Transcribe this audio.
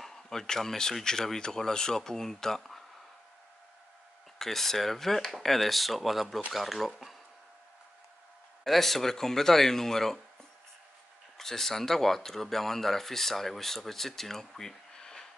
Ho già messo il giravite con la sua punta che serve e adesso vado a bloccarlo. Adesso per completare il numero 64 dobbiamo andare a fissare questo pezzettino qui.